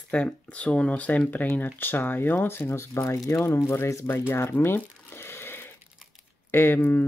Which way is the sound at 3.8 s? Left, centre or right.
Left.